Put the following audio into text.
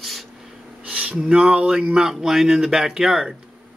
Snarling mountain lion in the backyard.